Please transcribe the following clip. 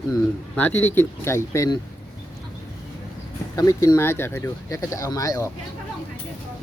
หมาที่นี่กินไก่เป็น เขาไม่กินไม้จ้ะคอยดูเดี๋ยวก็จะเอาไม้ออก